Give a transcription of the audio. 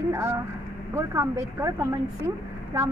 Gorkha Ambedkar, Kaman Singh, Ram.